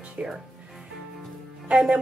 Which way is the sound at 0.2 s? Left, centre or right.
Right.